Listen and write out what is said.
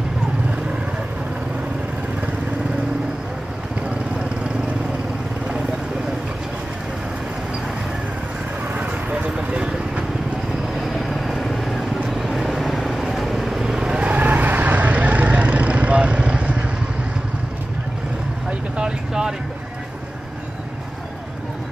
41 41।